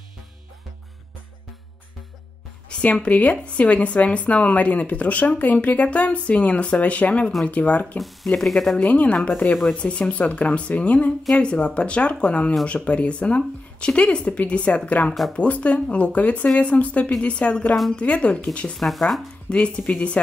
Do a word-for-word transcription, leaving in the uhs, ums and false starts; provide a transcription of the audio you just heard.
Всем привет! Сегодня с вами снова Марина Петрушенко, и мы приготовим свинину с овощами в мультиварке. Для приготовления нам потребуется семьсот грамм свинины, я взяла поджарку, она у меня уже порезана, четыреста пятьдесят грамм капусты, луковица весом сто пятьдесят грамм, две дольки чеснока, двести пятьдесят